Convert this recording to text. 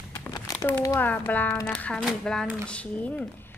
ตัวบราวน์นะคะหมีบราวน์1ชิ้น